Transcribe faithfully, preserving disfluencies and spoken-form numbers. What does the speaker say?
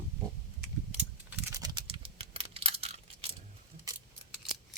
Po.